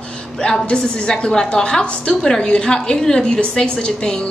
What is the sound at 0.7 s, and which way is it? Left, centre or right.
A woman's voice, centre.